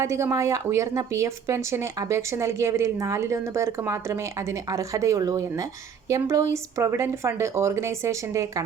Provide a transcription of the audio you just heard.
ആനുപാതികമായ ഉയർന്ന PF pension അപേക്ഷ നൽകിയവരിൽ നാലിലൊന്ന് പേർക്ക് മാത്രമേ അതിന് അർഹതയുള്ളൂ എന്ന് employees provident fund ഓർഗനൈസേഷന്റെ.